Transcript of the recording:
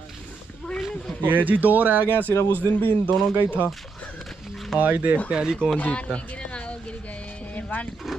ये जी दो रह गए हैं सिर्फ, उस दिन भी इन दोनों का ही था। आज देखते हैं जी कौन जीतता। गिर गए।